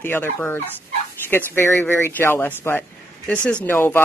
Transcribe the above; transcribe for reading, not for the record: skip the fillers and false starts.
The other birds. She gets very, very jealous, but this is Nova.